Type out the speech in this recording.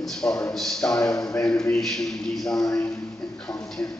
As far as style of animation, design, and content.